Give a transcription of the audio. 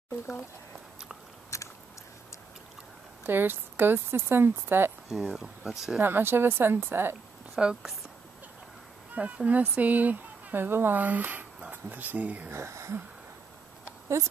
There goes the sunset. Yeah, that's it. Not much of a sunset, folks. Nothing to see. Move along. Nothing to see here. It's